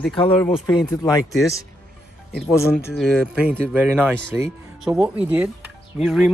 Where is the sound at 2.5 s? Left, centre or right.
Centre.